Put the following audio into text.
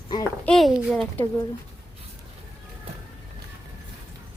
আর এই যে একটা গরু।